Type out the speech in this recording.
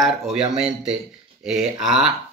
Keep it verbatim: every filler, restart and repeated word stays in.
Obviamente eh, a